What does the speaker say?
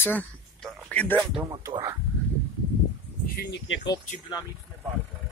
Так, ідемо до мотора. Silnik nie kopci, dynamiczny bardzo.